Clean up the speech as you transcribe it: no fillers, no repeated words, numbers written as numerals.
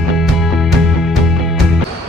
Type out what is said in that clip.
(no speech)